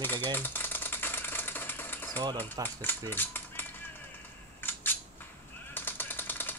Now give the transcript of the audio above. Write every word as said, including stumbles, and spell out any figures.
Click again. So don't touch the screen.